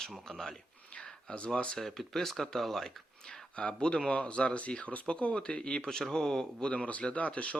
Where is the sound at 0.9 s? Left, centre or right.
Left.